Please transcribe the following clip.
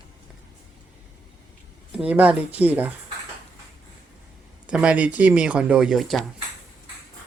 อันนี้บ้านลิชชี่เหรอ ทำไมลิชชี่มีคอนโดเยอะจัง